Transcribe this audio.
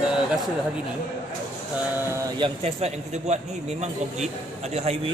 Rasa hari ni yang test ride yang kita buat ni memang complete, ada highway.